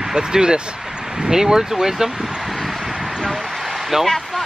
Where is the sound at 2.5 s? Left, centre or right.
Centre.